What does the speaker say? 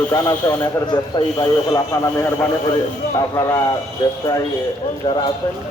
দোকান আছে, অনেকের ব্যবসায়ী ভাই অকল, আপনারা মেহরবানি করে আপনারা ব্যবসায়ী যারা আছেন।